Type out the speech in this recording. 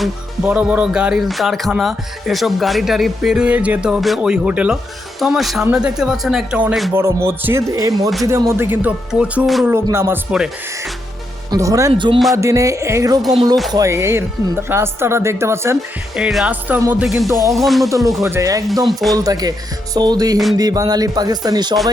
বড় বড় গাড়ির কারখানা, এসব গাড়ি টাড়ি পেরিয়ে যেতে হবে ওই হোটেলও। তো আমার সামনে দেখতে পাচ্ছেন একটা অনেক বড় মসজিদ। এই মসজিদের মধ্যে কিন্তু প্রচুর লোক নামাজ পড়ে। ধরেন জুম্মার দিনে এইরকম লোক হয়। এই রাস্তাটা দেখতে পাচ্ছেন, এই রাস্তার মধ্যে কিন্তু অগণিত লোক হয়ে যায়, একদম ফুল থাকে। সৌদি, হিন্দি, বাঙালি, পাকিস্তানি সবাই।